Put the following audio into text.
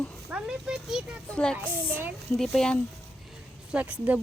Mami, pwede na ito Flex. kainin? Hindi pa yan. Flex the